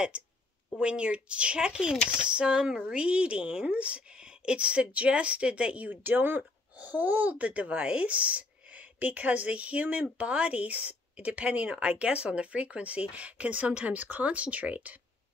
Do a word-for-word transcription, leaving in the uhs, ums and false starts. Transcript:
When you're checking some readings, it's suggested that you don't hold the device because the human body, depending, I guess, on the frequency, can sometimes concentrate.